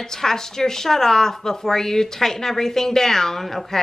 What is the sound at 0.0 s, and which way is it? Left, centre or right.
Speech, centre.